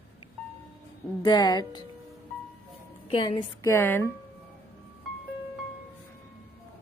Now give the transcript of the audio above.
That can scan.